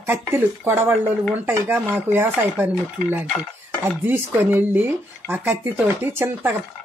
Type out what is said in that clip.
కత్తిలు కొడవళ్ళు ఉంటాయిగా మాకు వ్యవసాయ పనిముట్లు లాంటివి, అది తీసుకొని వెళ్ళి ఆ కత్తితోటి చింత.